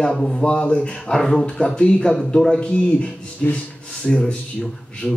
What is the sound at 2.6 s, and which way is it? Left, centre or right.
Speech, left.